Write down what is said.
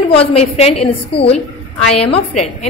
Was my friend in school, I am a friend.